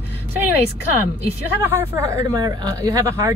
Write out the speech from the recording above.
So anyways, come. If you have a heart for you have a hard